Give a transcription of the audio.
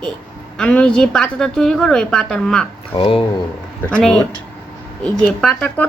আমি যে পাতাটা তৈরি করবো, এই পাতার মাপ। ও, that's মানে গুড. এই যে পাতা কত।